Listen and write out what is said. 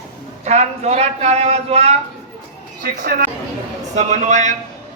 छान जोरात टाळ्या वाजवा. शिक्षण समन्वयक.